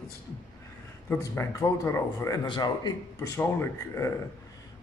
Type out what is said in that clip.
Dat is mijn quote daarover. En dan zou ik persoonlijk.